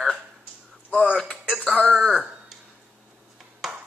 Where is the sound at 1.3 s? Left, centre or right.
Left.